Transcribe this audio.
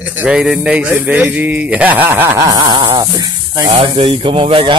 Raider Nation, baby. I tell you, come on back.